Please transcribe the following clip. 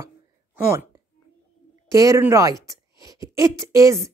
هون turn right. It is.